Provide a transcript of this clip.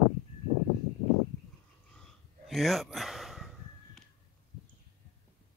Yep.